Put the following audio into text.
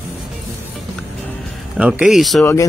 Okay, so again,